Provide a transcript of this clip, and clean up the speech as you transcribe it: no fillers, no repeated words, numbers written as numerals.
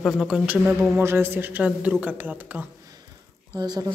Pewno kończymy, bo może jest jeszcze druga klatka. Ale zaraz.